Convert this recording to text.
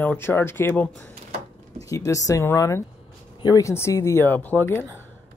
Charge cable to keep this thing running. Here we can see the plug-in.